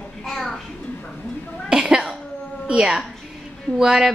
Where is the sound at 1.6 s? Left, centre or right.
Centre.